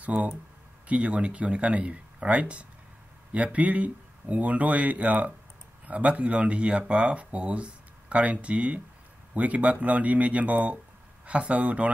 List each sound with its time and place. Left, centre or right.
0.0 s speech: right